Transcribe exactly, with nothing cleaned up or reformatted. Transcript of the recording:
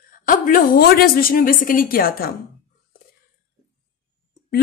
अब लाहौर रेजोल्यूशन में बेसिकली क्या था?